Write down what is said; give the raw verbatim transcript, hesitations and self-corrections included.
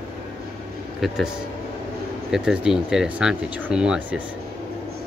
Cât-s, cât-s de interesante, ce frumoase sunt.